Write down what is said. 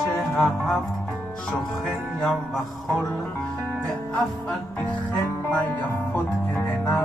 שאהבת שוכן ים וחול, ואף על פי כן מה יפות הן עיניו.